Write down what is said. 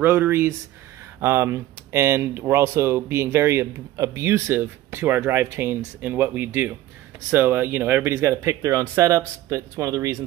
Rotaries, and we're also being very abusive to our drivetrains in what we do. So, you know, everybody's got to pick their own setups, but it's one of the reasons.